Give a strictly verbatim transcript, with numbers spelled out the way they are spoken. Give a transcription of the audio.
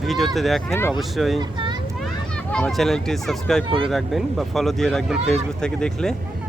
ভিডিওতে দেখেন অবশ্যই আমার চ্যানেলটি সাবস্ক্রাইব করে রাখবেন বা ফলো দিয়ে রাখবেন ফেসবুক থেকে দেখলে।